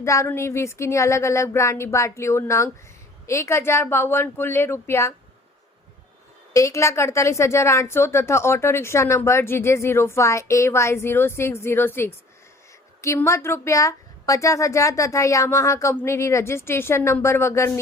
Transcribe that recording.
દારૂની વ્હિસ્કીની અલગ અલગ બ્રાન્ડની બાટલીઓ નંગ 1052, કુલ્લે રૂપિયા 1,48,800 તથા auto rickshaw number GJ 05 AY 0606, કિંમત રૂપિયા 50,000 તથા યામાહા કંપનીની રજિસ્ટ્રેશન નંબર વગરની.